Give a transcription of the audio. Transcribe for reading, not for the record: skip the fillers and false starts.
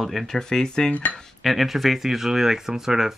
Interfacing. And interfacing is really like some sort of